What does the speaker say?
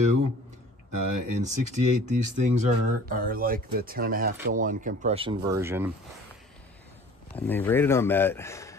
In 68, these things are like the 10.5 to 1 compression version. And they rated them at